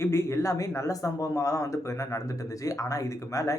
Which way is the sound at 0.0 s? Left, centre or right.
Left.